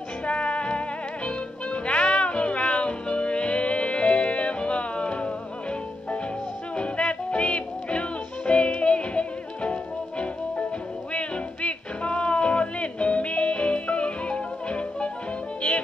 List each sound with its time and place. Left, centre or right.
0.2 s music: left